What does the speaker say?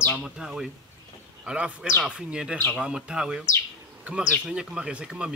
Bamo tawe. Alafu ekhafu ing'ende ekhabamo tawe. Kamakhese nenya kamakhese kamamiliyu.